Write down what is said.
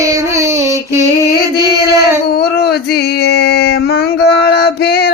કીધી રે. ગુરુજીએ મંગળ.